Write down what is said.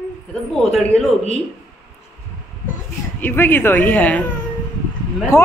ये तो बहुत अड़ियल होगी। इबे की तो ही है।